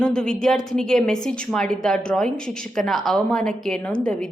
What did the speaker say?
ಇನ್ನೊಂದು ವಿದ್ಯಾರ್ಥಿನಿಗೆ ಮೆಸೇಜ್ ಮಾಡಿದ್ದ ಡ್ರಾಯಿಂಗ್ ಶಿಕ್ಷಕನ ಅವಮಾನಕ್ಕೆ ನೊಂದ.